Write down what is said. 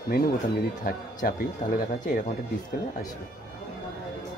Menu বোতাম যদি চাপি তাহলে দেখা যাচ্ছে এরকম একটা ডিসপ্লে আসবে।